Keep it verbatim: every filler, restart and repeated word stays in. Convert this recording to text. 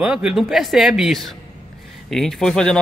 Banco, ele não percebe isso. E a gente foi fazer.